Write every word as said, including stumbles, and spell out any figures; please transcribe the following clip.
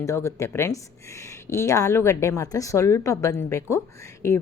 ಬೆಂದೋಗುತ್ತೆ friends. ಈ ಆಲೂಗಡ್ಡೆ ಮಾತ್ರ ಸ್ವಲ್ಪ ಬಂದಬೇಕು. ಈ.